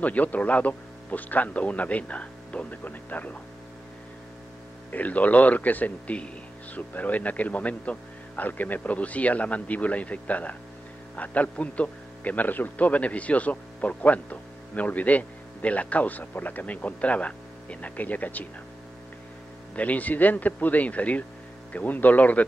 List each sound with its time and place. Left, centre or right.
0.0 s speech: left
4.9 s speech: left
19.7 s speech: left